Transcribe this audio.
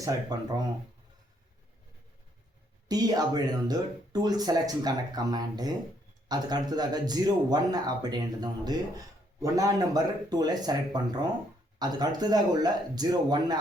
Select பண்ணுறோம். D அப்படின்றது வந்து டூல் செலெக்ஷனுக்கான கமாண்டு. அதுக்கு அடுத்ததாக 01 அப்படின்றது வந்து ஒன்றாம் நம்பர் டூலை செலக்ட் பண்ணுறோம். அதுக்கு அடுத்ததாக உள்ள 01.